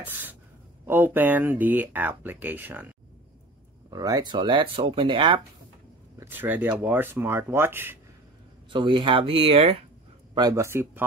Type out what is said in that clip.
Let's open the application. Alright, so let's open the app. Let's ready our smartwatch. So we have here privacy